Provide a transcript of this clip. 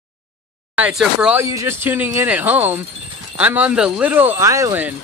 Alright, so for all you just tuning in at home, I'm on the little island.